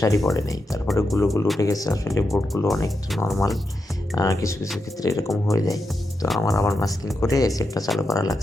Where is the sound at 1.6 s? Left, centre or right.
Centre.